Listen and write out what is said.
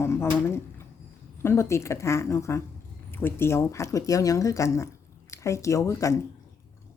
อมเพราะว่ามันบ่ติดกระทะเนาะค่ะ ก๋วยเตี๋ยวผัดก๋วยเตี๋ยวหยังคือกันน่ะไข่เจียวคือกัน